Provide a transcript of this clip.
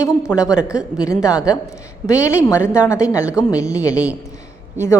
புலவருக்கு விருந்தாக வேலை மருந்தானதை நல்கும் மெல்லியலே.